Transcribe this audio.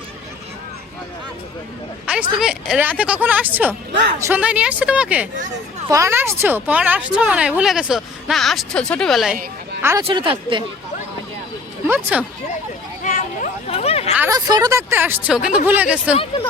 আরিস, তুমি রাতে কখন আসছো? সন্ধ্যায় নিয়ে আসছো তোমাকে? পড়ান আসছো? পড়ান আসছো মনে হয়, ভুলে গেছো। না, আসছো ছোটবেলায়, আরো ছোট থাকতে, বুঝছো? আরো ছোট থাকতে আসছো, কিন্তু ভুলে গেছো।